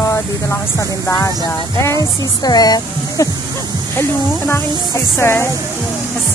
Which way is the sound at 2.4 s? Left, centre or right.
Left.